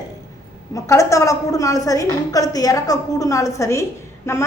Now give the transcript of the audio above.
கழுத்தகலம் கூடுனாலும் சரி, முன்கழுத்து இறக்கம் கூடுனாலும் சரி, நம்ம.